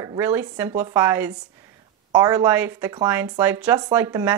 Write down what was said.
It really simplifies our life, the client's life, just like the